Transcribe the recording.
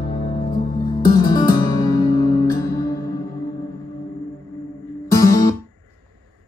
(no speech)